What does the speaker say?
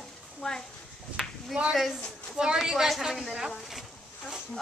Why? Because What are you guys talking about?